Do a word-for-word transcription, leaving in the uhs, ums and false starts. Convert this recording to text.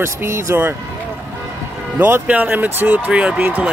Speeds or northbound M two oh three are being delayed.